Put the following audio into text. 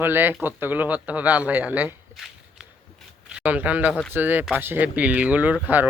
হলে কতগুলো করতে হবে আল্লাহ জানে। কম ঠান্ডা হচ্ছে যে পাশে বিলগুলোর কারণ।